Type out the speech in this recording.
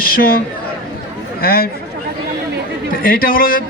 এইটা হলো।